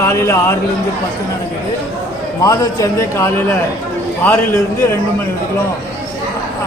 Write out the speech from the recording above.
காலையில் 6லேருந்து 10 நடக்குது. மாத சந்தை காலையில் 6லிருந்து 2 மணி வரைக்கும்.